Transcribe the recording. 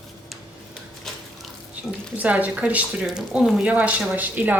Şimdi güzelce karıştırıyorum. Unumu yavaş yavaş ilave